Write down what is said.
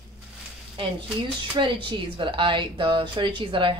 And he used shredded cheese, but the shredded cheese that I